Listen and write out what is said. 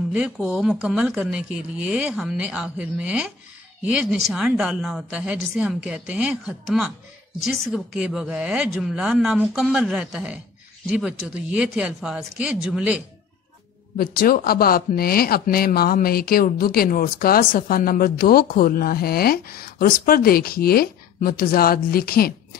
जुमले को मुकम्मल करने के लिए हमने आखिर में ये निशान डालना होता है जिसे हम कहते हैं ख़त्मा, जिसके बगैर जुमला नामुकम्मल रहता है। जी बच्चों, तो ये थे अल्फाज के जुमले। बच्चों, अब आपने अपने माह मई के उर्दू के नोट्स का सफ़ा नंबर 2 खोलना है और उस पर देखिए मुतज़ाद लिखें।